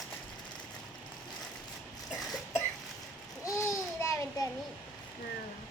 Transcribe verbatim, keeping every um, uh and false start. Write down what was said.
นี่ได้เป็นตัวนี้ อ่า